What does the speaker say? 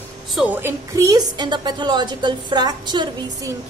So increase in the pathological fracture we see in